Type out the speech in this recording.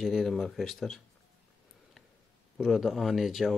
İnceleyelim arkadaşlar. Burada ANC.